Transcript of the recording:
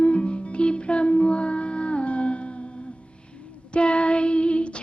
ที่พร่ำว่า ใจ